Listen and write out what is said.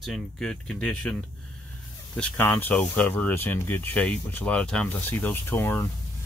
It's in good condition. This console cover is in good shape, which a lot of times I see those torn.